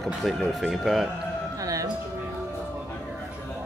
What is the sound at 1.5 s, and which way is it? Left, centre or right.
Music, right.